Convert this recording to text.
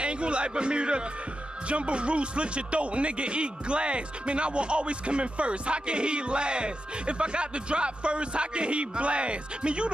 Angle like Bermuda. Jumperoo, slit your throat, nigga, eat glass. Man, I will always come in first, how can he last? If I got the drop first, how can he blast? Man, you